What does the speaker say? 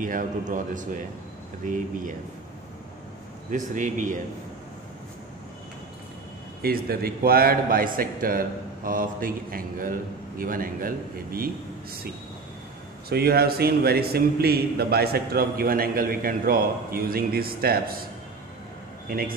We have to draw this way, ray BF. This ray BF is the required bisector of the angle, given angle ABC. So you have seen very simply the bisector of given angle we can draw using these steps. In